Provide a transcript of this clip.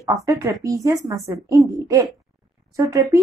of the trapezius muscle in detail. So trapezius